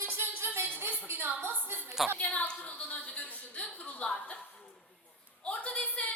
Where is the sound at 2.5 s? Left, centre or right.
Left.